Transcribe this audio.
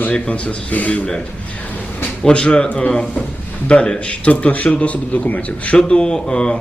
Як вони це собі уявляють. Отже, далі, тобто щодо доступу до документів. Щодо